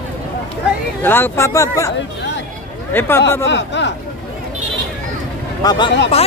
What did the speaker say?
ఇలా పా పా పా ఏ పా పా పా పా పా.